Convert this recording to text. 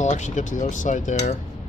I'll actually get to the other side there.